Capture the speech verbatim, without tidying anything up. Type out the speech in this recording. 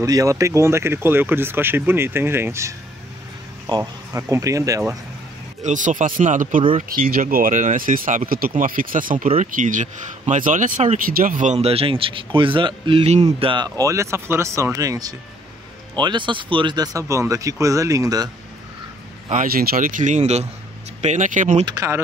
E ela pegou um daquele coleu que eu disse que eu achei bonito, hein, gente? Ó, a comprinha dela. Eu sou fascinado por orquídea agora, né? Vocês sabem que eu tô com uma fixação por orquídea. Mas olha essa orquídea Vanda, gente. Que coisa linda. Olha essa floração, gente. Olha essas flores dessa Vanda, que coisa linda. Ai, gente, olha que lindo. Pena que é muito caro.